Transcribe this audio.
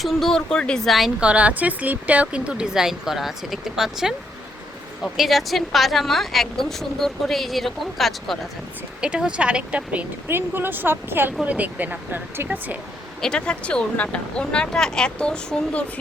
সুন্দর করে ডিজাইন করা আছে, স্লিপটাও কিন্তু ডিজাইন করা আছে, দেখতে পাচ্ছেন। ওকে, যাচ্ছেন পাজামা, একদম সুন্দর করে এই যেরকম কাজ করা থাকছে। এটা হচ্ছে আরেকটা প্রিন্ট, প্রিন্টগুলো সব খেয়াল করে দেখবেন আপনারা, ঠিক আছে? এটা থাকছে ওড়নাটা, ওড়নাটা এত সুন্দর।